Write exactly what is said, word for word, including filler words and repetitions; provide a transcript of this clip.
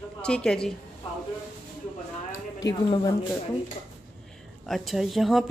ठीक है जी, T V मैं बंद कर दूँ। अच्छा, यहाँ।